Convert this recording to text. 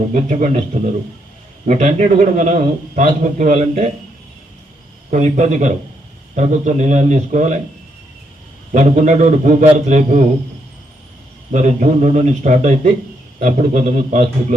మిర్చి పండిస్తున్నారు. వీటన్నిటి కూడా మనం పాస్బుక్ ఇవ్వాలంటే కొంచెం ఇబ్బందికరం. ప్రభుత్వం నిర్ణయాలు తీసుకోవాలి. మనకున్నటువంటి భూభారతి రేపు మరి జూన్ 2 నుంచి స్టార్ట్ అయితే అప్పుడు కొంతమంది పాస్బుక్లు.